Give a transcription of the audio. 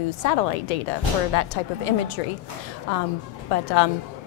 Satellite data for that type of imagery. But